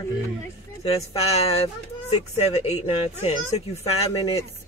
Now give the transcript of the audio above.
So that's 5, 6, 7, 8, 9, 10. Took you 5 minutes.